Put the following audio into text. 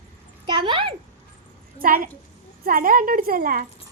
Come on. Sana കണ്ടുപിടിച്ചല്ലേ?